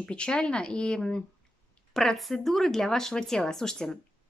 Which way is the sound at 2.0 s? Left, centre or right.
Centre.